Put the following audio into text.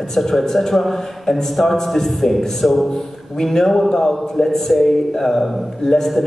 Etc., etc., and starts this thing. So we know about, let's say, less than